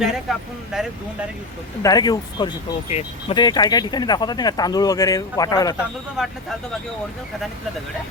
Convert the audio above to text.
Direct आपण direct धुवून direct use करतो. डायरेक्ट यूज करू शकतो. ओके, मग ते काय काय ठिकाणी दाखवतात नाही का, तांदूळ वगैरे वाटावं लागतं? तांदूळ पण वाटलं चालतो, बाकी ओरिजिनल खदानीतला दगड आहे.